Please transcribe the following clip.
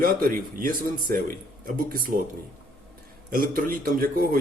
Є свинцевий або кислотний, електролітом якого.